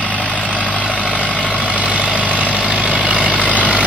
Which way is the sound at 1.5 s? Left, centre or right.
Right.